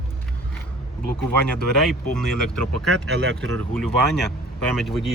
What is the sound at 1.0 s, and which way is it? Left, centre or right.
Speech, right.